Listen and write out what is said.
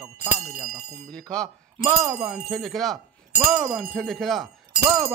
Kutamilyanga kumbilika. Baba ntendekera, baba ntendekera, baba.